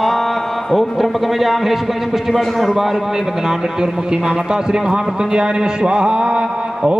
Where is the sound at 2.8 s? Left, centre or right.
Centre; by 6.9 s right.